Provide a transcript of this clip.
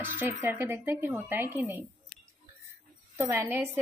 Straight करके देखते हैं कि होता है कि नहीं। तो मैंने इसे